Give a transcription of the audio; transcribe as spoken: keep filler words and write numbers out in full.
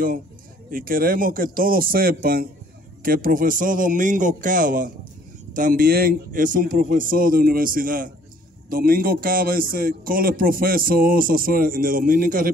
Y queremos que todos sepan que el profesor Domingo Caba también es un profesor de universidad. Domingo Caba es a college professor also in the Dominican.